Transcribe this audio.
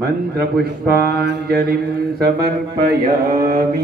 मन्त्रपुष्पाञ्जलिं समर्पयामि।